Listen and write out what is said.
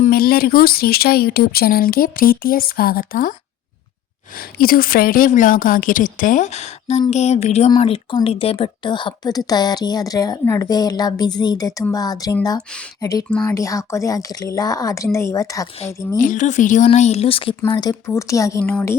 ನಿಮ್ಮೆಲ್ಲರಿಗೂ ಶ್ರೀಶಾ ಯೂಟ್ಯೂಬ್ ಚಾನಲ್ಗೆ ಪ್ರೀತಿಯ ಸ್ವಾಗತ. ಇದು ಫ್ರೈಡೇ ವ್ಲಾಗ್ ಆಗಿರುತ್ತೆ. ನನಗೆ ವಿಡಿಯೋ ಮಾಡಿ ಇಟ್ಕೊಂಡಿದ್ದೆ, ಬಟ್ ಹಬ್ಬದ ತಯಾರಿ ಅದರ ನಡುವೆ ಎಲ್ಲ ಬ್ಯುಸಿ ಇದೆ ತುಂಬ, ಆದ್ದರಿಂದ ಎಡಿಟ್ ಮಾಡಿ ಹಾಕೋದೇ ಆಗಿರಲಿಲ್ಲ. ಆದ್ದರಿಂದ ಇವತ್ತು ಹಾಕ್ತಾಯಿದ್ದೀನಿ. ಎಲ್ಲರೂ ವಿಡಿಯೋನ ಎಲ್ಲೂ ಸ್ಕಿಪ್ ಮಾಡದೆ ಪೂರ್ತಿಯಾಗಿ ನೋಡಿ.